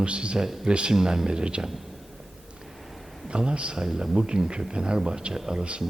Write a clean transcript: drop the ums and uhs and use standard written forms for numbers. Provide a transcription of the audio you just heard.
Size resimle vereceğim. Galatasaray'la bugünkü Fenerbahçe arasında.